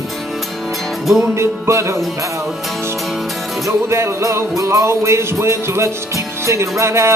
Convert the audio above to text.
Wounded but unbowed. You know that love will always win, so let's keep singing right out.